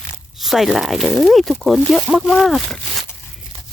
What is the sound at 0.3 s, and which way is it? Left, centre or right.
Speech, centre.